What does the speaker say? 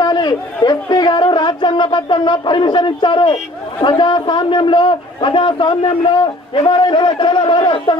SP గారు రాజ్యాంగబద్ధంగా permission ఇచ్చారు. ప్రజాస్వామ్యంలో ఎవరైనా.